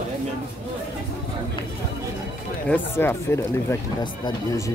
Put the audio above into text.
Essa é a feira livre aqui da cidade de Angico.